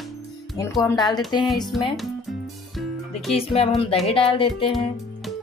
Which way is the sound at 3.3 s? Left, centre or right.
Left.